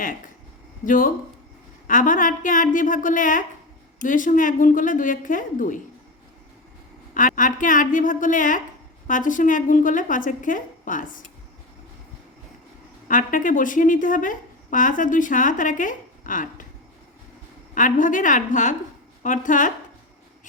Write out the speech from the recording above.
1 যোগ, আবার 8কে 8 দিয়ে ভাগ করলে 1, 2-এর সঙ্গে 1 গুণ করলে 2 একে 2। 8কে 8 দিয়ে ভাগ করলে 1, 5-এর সঙ্গে 1 গুণ করলে 5 একে 5। 8টাকে বসিয়ে নিতে হবে, 5 আর 2 7 আর 1 8, 8 ভাগের 8 ভাগ অর্থাৎ।